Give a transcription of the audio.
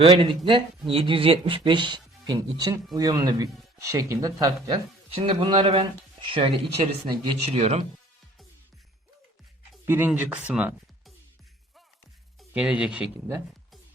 Böylelikle 775 pin için uyumlu bir şekilde takacağız. Şimdi bunları ben şöyle içerisine geçiriyorum. Birinci kısmı gelecek şekilde.